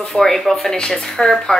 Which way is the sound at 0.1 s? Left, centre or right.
Centre.